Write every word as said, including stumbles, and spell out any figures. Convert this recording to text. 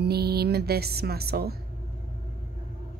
Name this muscle.